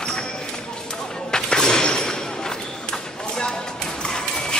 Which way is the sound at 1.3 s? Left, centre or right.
Centre.